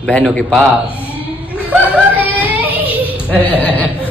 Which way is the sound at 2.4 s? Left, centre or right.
Centre.